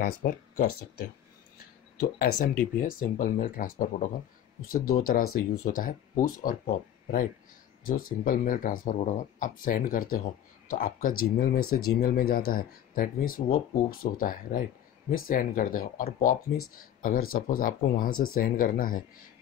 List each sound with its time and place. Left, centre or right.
0.0 s speech: left
2.4 s speech: left